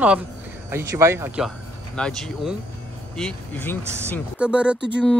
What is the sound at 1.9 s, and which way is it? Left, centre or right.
Speech, centre.